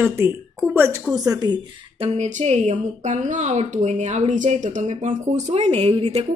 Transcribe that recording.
હતી, ખૂબ જ ખુશ હતી. તમને છે એ અમુક કામ ન આવડતું હોય ને આવડી જાય તો તમે પણ ખુશ હોય ને, એવી રીતે.